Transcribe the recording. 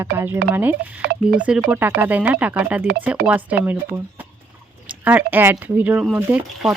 টাকা আসবে। মানে ভিউসের উপর টাকা দেয় না, টাকাটা দিচ্ছে ওয়াচ টাইমের উপর। আর অ্যাড ভিডিওর মধ্যে।